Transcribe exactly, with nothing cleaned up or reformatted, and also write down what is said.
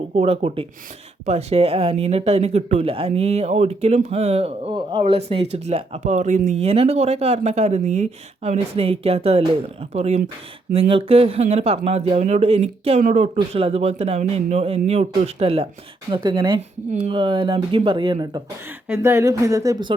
കൂടെ കൂട്ടി. പക്ഷേ അനിയനിട്ട് അതിന് കിട്ടൂല. അനി ഒരിക്കലും അവളെ സ്നേഹിച്ചിട്ടില്ല. അപ്പോൾ പറയും, നീ തന്നെയാണ് കുറേ കാരണക്കാരൻ, നീ അവനെ സ്നേഹിക്കാത്തതല്ലേ. അപ്പോൾ പറയും, നിങ്ങൾക്ക് അങ്ങനെ പറഞ്ഞാൽ മതി, അവനോട് എനിക്ക് അവനോട് ഒട്ടും ഇഷ്ടമല്ല, അതുപോലെ തന്നെ അവന് എന്നോ എന്നെ ഒട്ടും ഇഷ്ടമല്ല എന്നൊക്കെ ഇങ്ങനെ അനാമികയും പറയുകയാണ് കേട്ടോ. എന്തായാലും ഇന്നത്തെ എപ്പിസോഡ്.